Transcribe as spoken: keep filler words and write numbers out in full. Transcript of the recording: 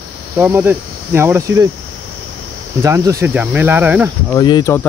सो म चाहिँ यहाँबाट सिधै जान्छु से झ्याम्मै लाएर होइन। अब यही चौतारी।